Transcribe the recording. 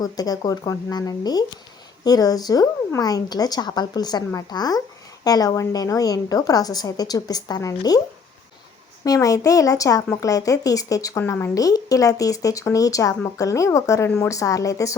పూర్తిగా కోరుకుంటున్నానండి. ఈరోజు మా ఇంట్లో చేపల పులుసు అనమాట. ఎలా వండానో ఏంటో ప్రాసెస్ అయితే చూపిస్తానండి. మేమైతే ఇలా చేప ముక్కలు అయితే తీసి తెచ్చుకున్నామండి. ఇలా తీసి తెచ్చుకుని ఈ చేప ముక్కల్ని ఒక 2-3 సార్లు అయితే.